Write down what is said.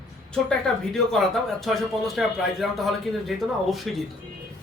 ছোট্ট একটা ভিডিও করাতাম, 650 টাকা প্রাইস দিলাম, তাহলে কিন্তু যেত না? অবশ্যই যেত।